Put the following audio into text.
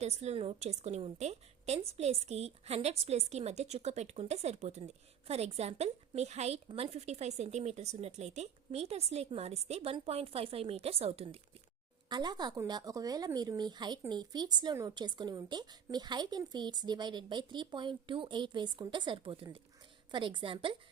మీటర్స్లో note చేసుకుని ఉంటే tense ప్లేస్కి హండ్రెడ్స్ ప్లేస్కి మధ్య చుక్క పెట్టుకుంటే సరిపోతుంది. For example, me height 155 centimetres ఉన్నట్లయితే మీటర్స్లోకి మారిస్తే 1.55 మీటర్స్ అవుతుంది. అలా కాకుండా ఒకవేళ మీరు మీ హైట్ని ఫీట్స్లో నోట్ చేసుకుని ఉంటే మీ height in feets divided by 3.28 వేసుకుంటే సరిపోతుంది. For example,